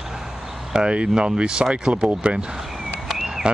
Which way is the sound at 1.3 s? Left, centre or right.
Right.